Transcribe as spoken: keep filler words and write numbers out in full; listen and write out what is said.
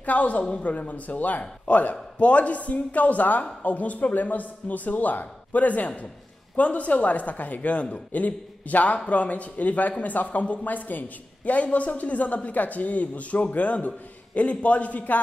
Causa algum problema no celular? Olha, pode sim causar alguns problemas no celular. Por exemplo, quando o celular está carregando, ele já provavelmente ele vai começar a ficar um pouco mais quente. E aí você utilizando aplicativos, jogando, ele pode ficar